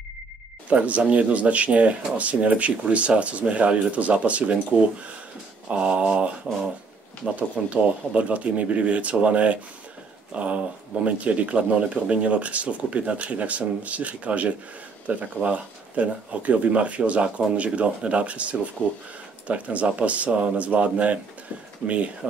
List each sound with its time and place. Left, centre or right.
0.7 s speech: right
5.7 s mantra: right
8.1 s speech: right